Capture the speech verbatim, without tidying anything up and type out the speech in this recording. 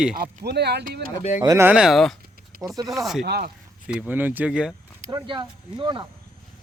അപ്പൂന്ന് ആൾ ടീമല്ല. അതന്നെ അതന്നെ. പുറത്തിട്ടതാ. സീപ്പുവിനെ വെച്ച് നോക്കിയാ. എത്ര മണിക്കാ ഇന്ന് പോണ?